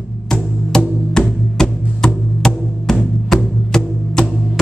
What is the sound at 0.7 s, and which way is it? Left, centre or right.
Music, centre.